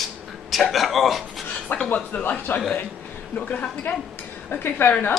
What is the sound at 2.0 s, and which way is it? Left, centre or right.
Speech, left.